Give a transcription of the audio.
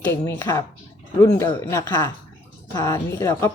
ก่งนี่ค่ะ รุ่นเดอะนะคะ ค่ะนี่เราก็